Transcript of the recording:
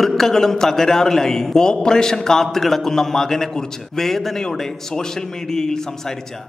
വൃക്കകളും തകരാറിലായി operation കാത്തുകിടക്കുന്ന മകനെക്കുറിച്ച് വേദനയോടെ social മീഡിയയിൽ സംസാരിച്ച